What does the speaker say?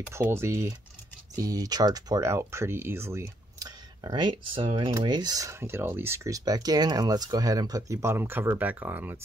Pull the charge port out pretty easily. All right, so anyways, I get all these screws back in, and let's go ahead and put the bottom cover back on. Let's